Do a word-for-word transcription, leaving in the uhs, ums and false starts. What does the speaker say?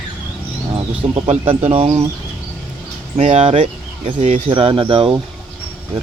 Ah, gustong papalitan to nung may-ari kasi sira na daw.